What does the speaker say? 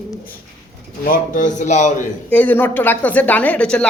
নটটা হচ্ছে লাহোরি। এই যে নটটা ডাকতেছে ডানে, এটা হচ্ছে।